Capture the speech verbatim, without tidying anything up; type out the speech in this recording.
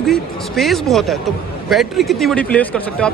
क्योंकि स्पेस बहुत है तो बैटरी कितनी बड़ी प्लेस कर सकते हो आप।